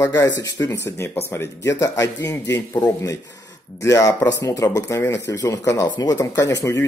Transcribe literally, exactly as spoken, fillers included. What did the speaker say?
Предлагается четырнадцать дней посмотреть, где-то один день пробный для просмотра обыкновенных телевизионных каналов. Ну, в этом, конечно, удивительно.